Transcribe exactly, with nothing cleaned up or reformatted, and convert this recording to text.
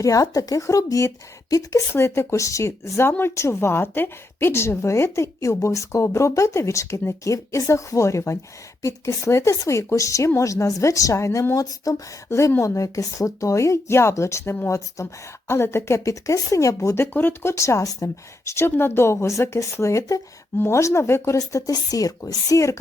Ряд таких робіт: підкислити кущі, замульчувати, підживити і обов'язково обробити від шкідників і захворювань. Підкислити свої кущі можна звичайним оцтом, лимонною кислотою, яблучним оцтом, але таке підкислення буде короткочасним. Щоб надовго закислити, можна використати сірку. Сірка.